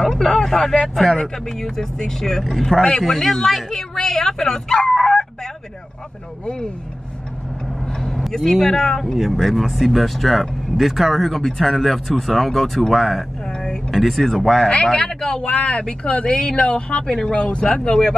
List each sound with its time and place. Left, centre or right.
0.0 s speech: centre
4.7 s chicken: centre
8.0 s speech: centre
13.5 s a sound: centre
13.8 s speech: centre
17.3 s speech: left